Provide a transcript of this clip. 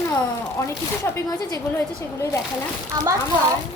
অনেক কিছু শপিং হয়েছে, যেগুলো হয়েছে সেগুলোই দেখালাম। আমার।